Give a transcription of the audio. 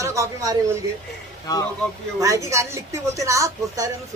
Copy मारे बोल के। भाई की गाने लिखते बोलते ना आप बहुत सारे।